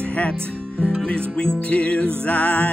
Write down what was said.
Hat and he's winked his eye.